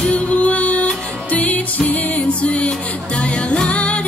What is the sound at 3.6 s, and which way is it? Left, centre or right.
Music, left.